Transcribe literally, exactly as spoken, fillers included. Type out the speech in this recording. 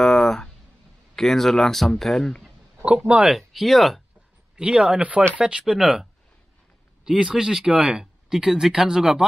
Gehen so langsam pennen. Guck mal, hier. Hier eine Vollfettspinne. Die ist richtig geil. Die, sie kann sogar